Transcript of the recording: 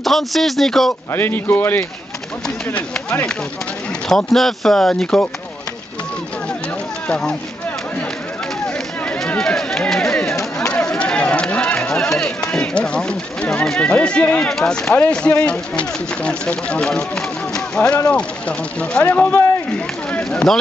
36, Nico. Allez, Nico, allez. 39, Nico. 40. Allez, Cyril. Allez, Cyril. 36, 37, 38. Ah non, non. 49. Allez, Romain. Dans